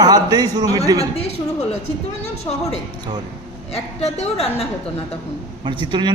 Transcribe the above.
হাত দিয়েই শুরু mid day meal. হাত দিয়ে শুরু হলো চিত্তরঞ্জন শহরে। শহরে। একটাতেও রান্না হতো না তখন। মানে চিত্তরঞ্জন।